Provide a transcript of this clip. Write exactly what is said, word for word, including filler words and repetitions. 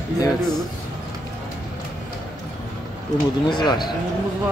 İlerliyoruz. Evet. Umudumuz var. Umudumuz var.